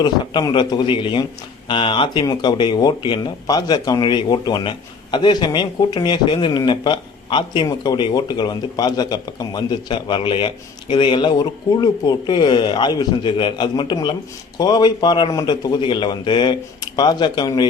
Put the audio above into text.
சட்டமன்ற தொகுதிகளையும் அதிமுகவுடைய ஓட்டு என்ன, பாஜகவுடைய ஓட்டு ஒன்று. அதே சமயம் கூட்டணியாக சேர்ந்து நின்னப்ப அதிமுகவுடைய ஓட்டுகள் வந்து பாஜக பக்கம் வந்துச்சா வரலையா, இதையெல்லாம் ஒரு குழு போட்டு ஆய்வு செஞ்சிருக்கிறார். அது மட்டும் இல்லாமல் கோவை பாராளுமன்ற தொகுதிகளில் வந்து பாஜகவினுடைய